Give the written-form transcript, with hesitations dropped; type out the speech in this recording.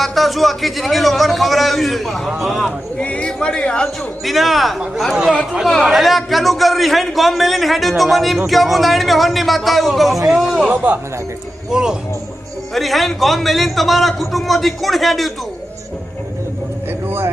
માતા છું, આખી જિંદગી લોકોને ખવડાવ્યું છે. ઈ મળી હાચું. દીના, અલ્યા કનુગર રિહાઈન ગોમ મેલીને હેડ્યું તું, મને એમ કયો, હું નાયણ મેહોણની માતા એવું કહું છું. બોલો. રિહાઈન ગોમ મેલીને તમારા કુટુંબમાંથી કોણ હેડ્યું તું?